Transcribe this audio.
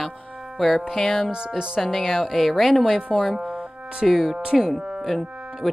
Where PAMS is sending out a random waveform to tune, which